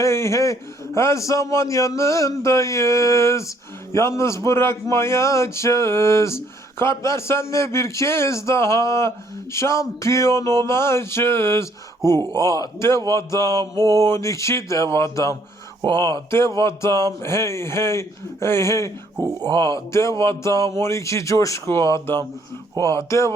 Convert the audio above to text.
Hey hey, her zaman yanındayız. Yalnız bırakmayacağız. Kalpler senle bir kez daha şampiyon olacağız. Hua dev adam, 12 dev adam. Hua dev adam, hey hey hey hey. Hua dev adam, 12 coşku adam. Hua dev.